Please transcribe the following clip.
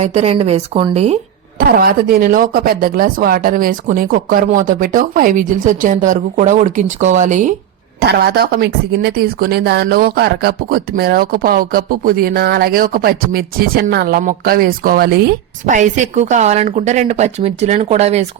అయితే 2 వేసుకోండి. తర్వాత దీనిలో ఒక పెద్ద గ్లాస్ వాటర్ వేసుకుని కుక్కర్ మూత పెట్టి ఒక 5 విజిల్స్ వచ్చేంత వరకు కూడా ఉడికించుకోవాలి. తర్వాత ఒక మిక్సీ గిన్నె తీసుకుని దానిలో ఒక అరకప్పు కొత్తిమీర, ఒక పావు కప్పు పుదీనా, అలాగే ఒక పచ్చిమిర్చి, చిన్న అల్లం ముక్క వేసుకోవాలి. స్పైస్ ఎక్కువ కావాలనుకుంటే 2 పచ్చిమిర్చిలను కూడా వేసుకో.